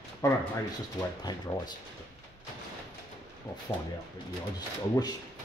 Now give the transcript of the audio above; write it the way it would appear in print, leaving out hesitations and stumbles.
I don't know, maybe it's just the way the paint dries. But I'll find out. But yeah, I wish.